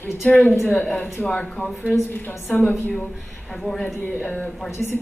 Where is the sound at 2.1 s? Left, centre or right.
Left.